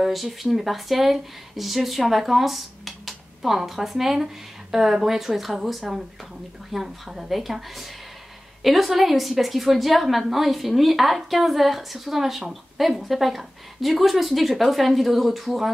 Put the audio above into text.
J'ai fini mes partiels, je suis en vacances pendant 3 semaines. Bon, il y a toujours les travaux, ça on ne peut rien, on fera avec. Hein. Et le soleil aussi, parce qu'il faut le dire, maintenant il fait nuit à 15h, surtout dans ma chambre. Mais bon, c'est pas grave. Du coup, je me suis dit que je vais pas vous faire une vidéo de retour, hein.